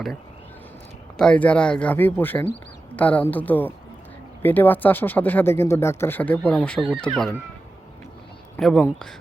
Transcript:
তাই যারা গাভী পোষেন তারা অন্তত পেটে বাচ্চা আসার সাথে সাথে কিন্তু ডাক্তারের সাথে পরামর্শ করতে পারেন এবং।